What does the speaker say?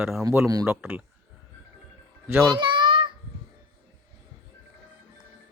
बरं, बोल मग डॉक्टरला. जेवण.